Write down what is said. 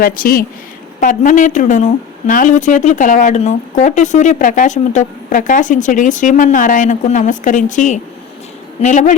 వచ్చి పద్మనేత్రుడును నాలుగు చేతులు కలవాడును కోటి సూర్య ప్రకాశముతో ప్రకాశించడి శ్రీమన్నారాయణకు నమస్కరించి నిలబడి.